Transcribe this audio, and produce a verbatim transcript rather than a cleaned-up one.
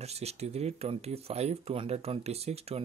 sixty three, twenty five, two hundred twenty six, two.